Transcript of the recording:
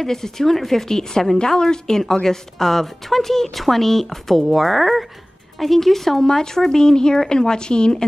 This is $257 in August of 2024. I thank you so much for being here and watching and